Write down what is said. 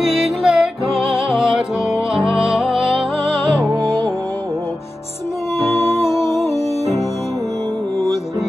Legato, smoothly.